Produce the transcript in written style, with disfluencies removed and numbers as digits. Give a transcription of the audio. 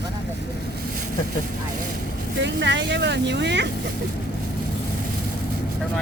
เป็นไงยายเบิร์หิวแฮะ